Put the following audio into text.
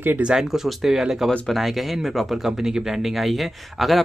के डिज़ाइन को सोचते हुए वाले कवर्स बनाए गए हैं, इनमें प्रॉपर कंपनी की ब्रांडिंग आई है। अगर।